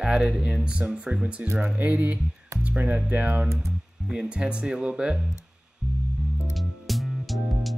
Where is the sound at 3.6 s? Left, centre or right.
Centre.